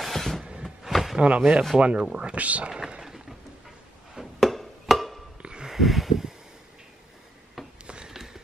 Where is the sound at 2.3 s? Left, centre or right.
Right.